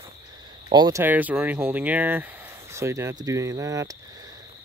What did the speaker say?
All the tires were already holding air, so you didn't have to do any of that.